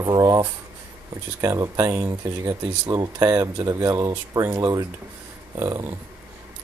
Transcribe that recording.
Off, which is kind of a pain because you got these little tabs that have got a little spring-loaded.